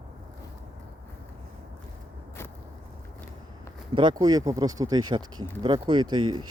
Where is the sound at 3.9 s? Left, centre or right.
Centre.